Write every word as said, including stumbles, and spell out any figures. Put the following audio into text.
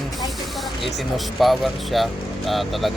eighteen horsepower siya. Uh, talaga.